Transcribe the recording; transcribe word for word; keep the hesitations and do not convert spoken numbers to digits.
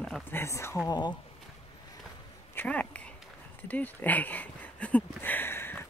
Of this whole trek to do today.